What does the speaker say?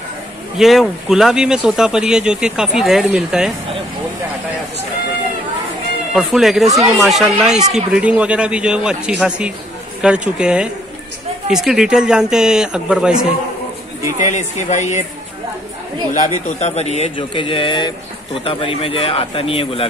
ये गुलाबी में तोतापरी है जो कि काफ़ी रेयर मिलता है और फुल एग्रेसिव है माशाल्लाह। इसकी ब्रीडिंग वगैरह भी जो है वो अच्छी खासी कर चुके हैं। इसकी डिटेल जानते हैं अकबर भाई से। डिटेल इसकी भाई ये गुलाबी तोतापरी है जो कि जो है तोतापरी में जो है आता नहीं है गुलाबी।